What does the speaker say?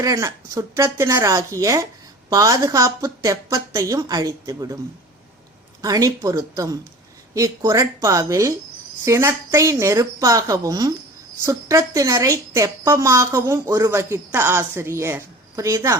சுற்றத்தினராகிய பாதுகாப்பு தெப்பத்தையும் அழித்துவிடும். அணி பொருத்தம். இக்குறட்பாவில் சினத்தை நெருப்பாகவும் சுற்றத்தினரை தெப்பமாகவும் உருவகித்த ஆசிரியர். புரியுதா?